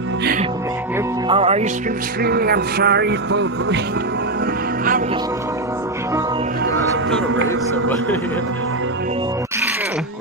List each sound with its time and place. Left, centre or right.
0.2 s music: right
2.2 s music: right